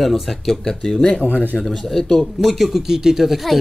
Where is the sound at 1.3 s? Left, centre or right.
Left.